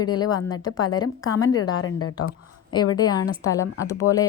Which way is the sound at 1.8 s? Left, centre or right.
Left.